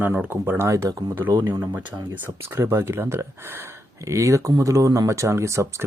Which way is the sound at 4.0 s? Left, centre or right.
Right.